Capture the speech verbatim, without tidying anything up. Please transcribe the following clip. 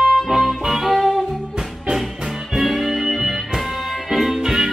(no speech)